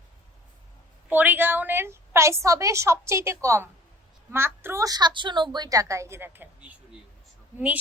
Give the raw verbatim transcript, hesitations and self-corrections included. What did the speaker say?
পরিগাউনের price হবে সবচেয়ে কম, মাত্র সাতশো নব্বই টাকা। এই যে দেখেন। মিশরীয়।